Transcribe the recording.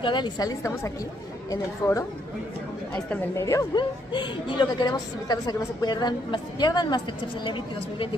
Claudia Lizaldi, estamos aquí en el foro, ahí está en el medio. Y lo que queremos es invitarlos a que no se pierdan MasterChef Celebrity 2024.